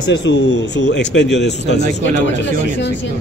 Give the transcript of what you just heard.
Hacer su expendio de sustancias. No hay colaboración en el sector.